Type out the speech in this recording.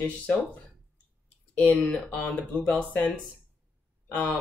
Dish soap in the Bluebell scent.